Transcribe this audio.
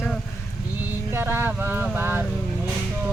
દીકરા વારું.